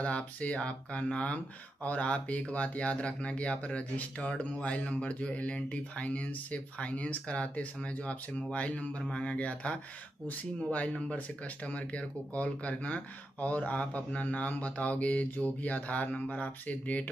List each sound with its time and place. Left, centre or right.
0.0 s speech: left